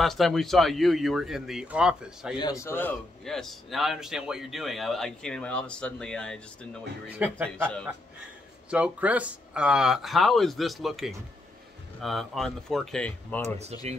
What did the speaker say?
Last time we saw you, you were in the office. How you doing, Chris? Hello. Yes. Now I understand what you're doing. I came in my office suddenly and I just didn't know what you were even up to. So, Chris, how is this looking on the 4K monitor? It's looking